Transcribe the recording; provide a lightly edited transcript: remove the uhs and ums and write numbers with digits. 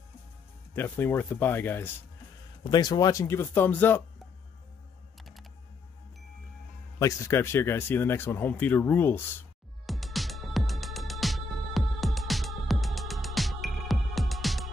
Definitely worth the buy, guys. Well, thanks for watching. Give a thumbs up. Like, subscribe, share, guys. See you in the next one. Home Theater Rules.